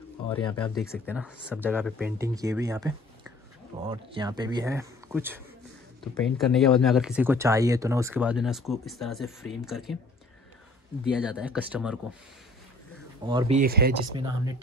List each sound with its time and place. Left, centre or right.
0.3 s speech: centre
11.1 s speech: centre
13.2 s speech: centre
14.1 s speech: centre